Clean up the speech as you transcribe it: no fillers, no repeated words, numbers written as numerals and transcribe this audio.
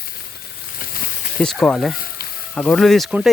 తీసుకోవాలి. ఆ గొర్రెలు తీసుకుంటే.